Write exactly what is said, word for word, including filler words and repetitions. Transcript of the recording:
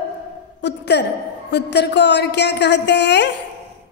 उत्तर, उत्तर को और क्या कहते हैं?